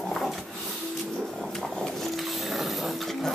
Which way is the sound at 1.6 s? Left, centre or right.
Centre.